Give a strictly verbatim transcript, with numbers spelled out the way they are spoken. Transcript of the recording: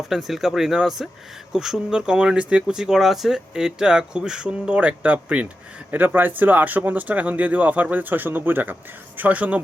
And silk কাপড় inner আছে, খুব সুন্দর কমরের নিচ থেকে কুচি করা আছে। এটা খুবই সুন্দর একটা প্রিন্ট। এটা প্রাইস ছিল আটশো পঞ্চাশ টাকা, এখন দিয়ে দেবো অফার প্রাইস ছয়শো নব্বই টাকা, ছয়শো।